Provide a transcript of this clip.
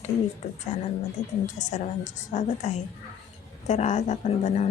YouTube चॅनलमध्ये तुमच्या सर्वांचे स्वागत आहे. तर आज आपण बनवणार.